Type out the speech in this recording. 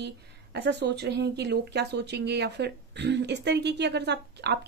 ऐसा सोच रहे हैं कि लोग क्या सोचेंगे, या फिर इस तरीके की अगर आपकी।